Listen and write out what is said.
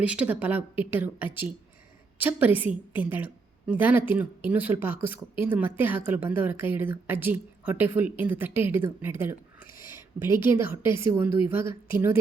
ಇಷ್ಟದ ಪಲಾವ್ ಇಟ್ಟರು ಅಜ್ಜಿ. ಚಪ್ಪರಿಸಿ ತಿಂದಳು. ನಿಧಾನ ತಿನ್ನು, ಇನ್ನೂ ಸ್ವಲ್ಪ ಹಾಕಿಸ್ಕೊ ಎಂದು ಮತ್ತೆ ಹಾಕಲು ಬಂದವರ ಕೈ ಹಿಡಿದು ಅಜ್ಜಿ ಹೊಟ್ಟೆ ಫುಲ್ ಎಂದು ತಟ್ಟೆ ಹಿಡಿದು ನಡೆದಳು. ಬೆಳಿಗ್ಗೆಯಿಂದ ಹೊಟ್ಟೆ ಹಸಿವು ಒಂದು, ಇವಾಗ ತಿನ್ನೋದೇ.